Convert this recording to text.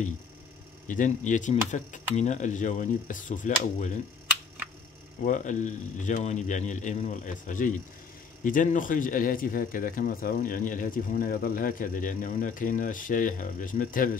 إذن يتم الفك من الجوانب السفلى أولا والجوانب يعني الأيمن والأيسر. جيد. إذا نخرج الهاتف هكذا كما ترون، يعني الهاتف هنا يظل هكذا لأن هنا كاين الشريحة باش ما تهبش.